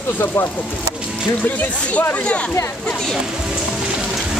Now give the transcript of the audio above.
За бар такий? Чи люди ці бари є тут? Куди?